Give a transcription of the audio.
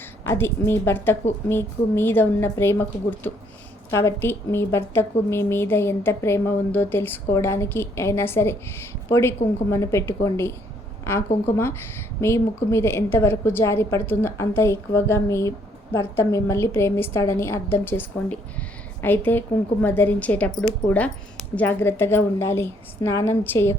అది మీ భర్తకు మీకు మీద ఉన్న ప్రేమకు గుర్తు. కాబట్టి మీ భర్తకు మీ మీద ఎంత ప్రేమ ఉందో తెలుసుకోవడానికి అయినా సరే పొడి కుంకుమను పెట్టుకోండి. ఆ కుంకుమ మీ ముక్కు మీద ఎంతవరకు జారి పడుతుందో అంత ఎక్కువగా మీ భర్త మిమ్మల్ని ప్రేమిస్తాడని అర్థం చేసుకోండి. అయితే కుంకుమ ధరించేటప్పుడు కూడా జాగ్రత్తగా ఉండాలి. స్నానం.